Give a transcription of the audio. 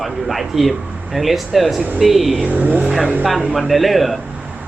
อยู่หลายทีม ทั้งเลสเตอร์ซิตี้วูฟแฮมตันวันเดอร์เลอร์